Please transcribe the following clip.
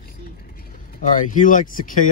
All right, he likes the